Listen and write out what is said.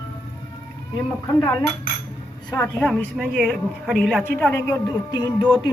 ये मक्खन डालना है, साथ ही हम इसमें ये हरी इलायची डालेंगे और दो तीन।